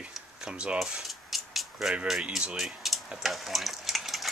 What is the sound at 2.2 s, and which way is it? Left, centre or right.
Speech, right.